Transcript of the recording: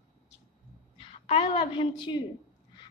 I love him too.